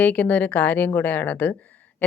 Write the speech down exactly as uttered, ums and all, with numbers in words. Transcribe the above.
ഒരു കാര്യം കൂടെയാണത്.